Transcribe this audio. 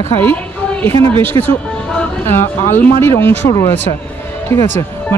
দেখাই, এখানে বেশ কিছু আলমারির অংশ রয়েছে, ঠিক আছে।